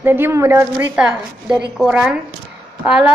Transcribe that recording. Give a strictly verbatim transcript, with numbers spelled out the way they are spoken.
Dan dia mendapat berita dari koran kalau.